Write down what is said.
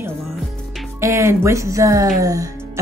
A lot. And with the